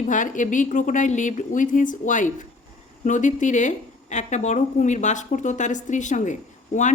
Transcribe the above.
River a big crocodile lived with his wife. নদীর তীরে একটা বড় কুমির বাস করতো তার স্ত্রীর সঙ্গে। ওয়ান।